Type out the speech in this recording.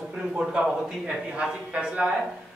Supreme court का बहुत ही ऐतिहासिक फैसला है।